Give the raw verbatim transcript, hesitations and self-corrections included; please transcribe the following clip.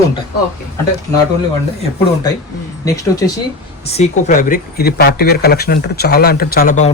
ఉంటాయి. ఓకే అంటే not only one day, ఎప్పుడు ఉంటాయి. నెక్స్ట్ వచ్చేసి సీకో ఫ్యాబ్రిక్. ఇది party wear collection అంటారు. చాలా అంటే చాలా బాగుంటుంది.